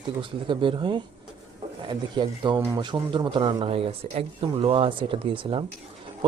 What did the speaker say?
গোসল থেকে বের হয়ে দেখি একদম সুন্দর মতো রান্না হয়ে গেছে, একদম লোয়া আছে এটা দিয়েছিলাম।